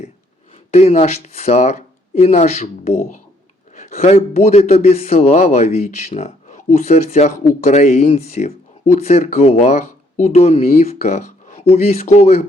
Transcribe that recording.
Ти наш цар і наш Бог. Хай буде тобі слава вічна у серцях українців, у церквах, у домівках, у військових.